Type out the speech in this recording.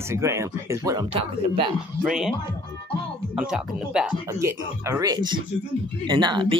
Instagram is what I'm talking about, friend. I'm talking about getting rich and not being.